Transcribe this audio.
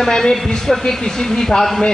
समय में विश्व के किसी भी भाग में।